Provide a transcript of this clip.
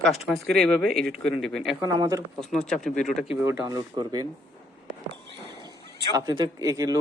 Customise করে এভাবে edit করে নেবেন। এখন আমাদের প্রশ্ন হচ্ছে, আপনি ভিডিওটা কীভাবে ডাউনলোড করবেন? আপনি তো এগুলো।